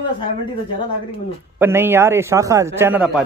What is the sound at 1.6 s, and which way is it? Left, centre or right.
Speech, centre.